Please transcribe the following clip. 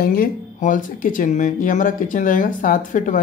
आएंगे हॉल से किचन में। ये हमारा किचन रहेगा 7 फीट बाई।